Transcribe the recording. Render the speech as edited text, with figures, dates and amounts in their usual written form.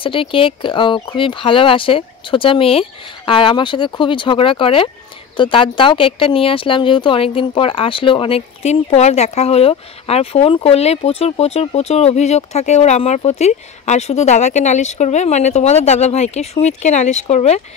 Cake খুবই ভালোবাসে ছোচা মেয়ে, আর আমার সাথে খুবই ঝগড়া করে। তো তাও কেকটা নিয়ে আসলাম, যেহেতু অনেকদিন পর আসলো, অনেকদিন পর দেখা হলো। আর ফোন করলেই প্রচুর প্রচুর প্রচুর অভিযোগ থাকে ওর আমার প্রতি, আর শুধু দাদাকে নালিশ করবে, মানে তোমাদের দাদা ভাইকে সুমিতকে নালিশ করবে।